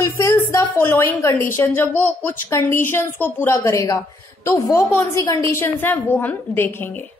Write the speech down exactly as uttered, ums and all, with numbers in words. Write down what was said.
Fulfils the following condition, जब वो कुछ कंडीशंस को पूरा करेगा, तो वो कौन सी कंडीशंस हैं वो हम देखेंगे।